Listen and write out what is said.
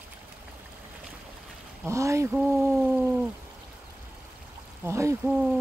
아이고, 아이고.